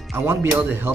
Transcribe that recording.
I want to be able to help.